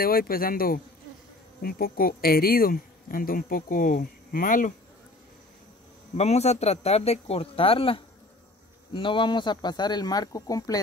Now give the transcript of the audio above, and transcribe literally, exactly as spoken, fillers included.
De hoy pues ando un poco herido, ando un poco malo. Vamos a tratar de cortarla. No vamos a pasar el marco completo.